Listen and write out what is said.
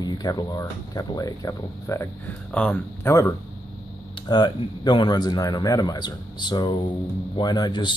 U, capital R, capital A, capital fag. However, no one runs a 9 ohm atomizer, so why not just